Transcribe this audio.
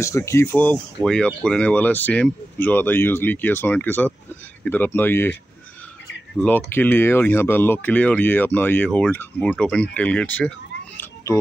इसका key fob वही आपको रहने वाला है सेम जो आता है यूजली किया सोनेट के साथ। इधर अपना ये लॉक के लिए और यहाँ पे अनलॉक के लिए, और ये अपना ये hold boot open tailgate से। तो।